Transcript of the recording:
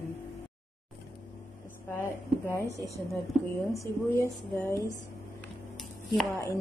Guys, isunod ko yung sibuyas, guys. Hiwain.